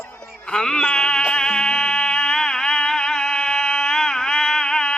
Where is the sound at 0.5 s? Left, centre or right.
Centre.